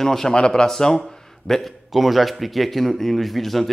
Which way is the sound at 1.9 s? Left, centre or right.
Centre.